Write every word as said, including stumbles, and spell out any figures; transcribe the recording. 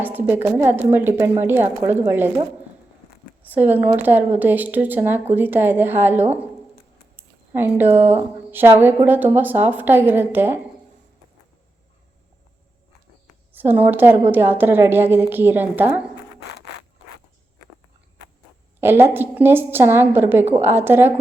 ಜಾಸ್ತಿ ಬೇಕಂದರೆ ಅದ್ರ ಮೇಲೆ ಡಿಪೆಂಡ್ ಮಾಡಿ ಹಾಕ್ಕೊಳ್ಳೋದು ಒಳ್ಳೆಯದು. ಸೊ ಇವಾಗ ನೋಡ್ತಾ ಇರ್ಬೋದು ಎಷ್ಟು ಚೆನ್ನಾಗಿ ಕುದೀತಾ ಇದೆ ಹಾಲು. ಆ್ಯಂಡ್ ಶಾವಿಗೆ ಕೂಡ ತುಂಬ ಸಾಫ್ಟಾಗಿರುತ್ತೆ. ಸೊ ನೋಡ್ತಾ ಇರ್ಬೋದು ಯಾವ ಥರ ರೆಡಿಯಾಗಿದೆ ಖೀರ್ ಅಂತ. ಎಲ್ಲ ಥಿಕ್ನೆಸ್ ಚೆನ್ನಾಗಿ ಬರಬೇಕು, ಆ ಥರ.